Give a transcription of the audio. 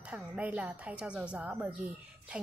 Thẳng đây là thay cho dầu gió, bởi vì thành.